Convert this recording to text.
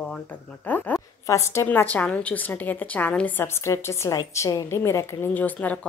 బాగుంటుంది అనమాట. First time నా ఛానల్ చూసినట్టుగైతే ఛానల్ని సబ్స్క్రైబ్ చేసి లైక్ చేయండి. మీరు ఎక్కడి నుంచి చూస్తున్నారో.